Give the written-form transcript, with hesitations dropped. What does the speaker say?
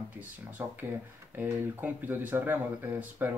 Tantissimo. So che il compito di Sanremo, spero.